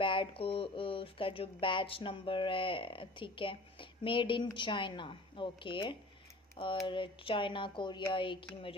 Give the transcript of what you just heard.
Bad को उसका जो बैच नंबर है, ठीक है, made in China, okay. और चाइना कोरिया एक ही मुझे।